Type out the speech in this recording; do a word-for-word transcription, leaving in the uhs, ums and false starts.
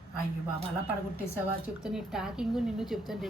అయ్యో బాబా, అలా పడగొట్టేసావా? చెప్తే నీ టాకింగ్ నిన్ను చెప్తాను.